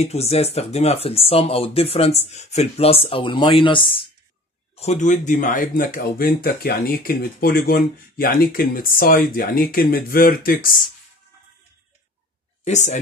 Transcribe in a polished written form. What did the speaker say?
وازاي استخدمها في ال sum أو ال difference، في ال plus أو ال minus. خد ودي مع ابنك أو بنتك، يعني إيه كلمة polygon، يعني إيه كلمة side، يعني إيه كلمة vertex. اسأل.